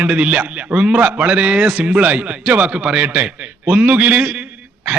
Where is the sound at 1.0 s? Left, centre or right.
Right.